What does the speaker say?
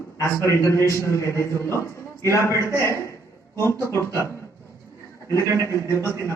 As per international ఏదైతే ఉందో ఇలా పెడితే కోంతో కొడతారు. ఎందుకంటే నేను దెబ్బలు తిన్నా.